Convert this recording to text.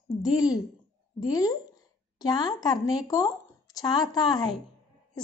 दिल, दिल क्या करने को चाहता है?